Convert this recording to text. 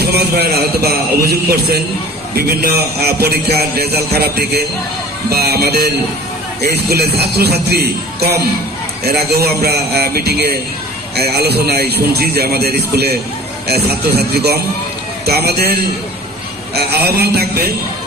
সমাজ ভাইয়েরা হয়তো বা অভিযোগ করছেন বিভিন্ন পরীক্ষার রেজাল্ট খারাপ দিকে বা আমাদের এই স্কুলে ছাত্রছাত্রী কম। এর আগেও আমরা মিটিংয়ে আলোচনায় শুনছি যে আমাদের স্কুলে ছাত্রছাত্রী কম। তো আমাদের আহ্বান থাকবে।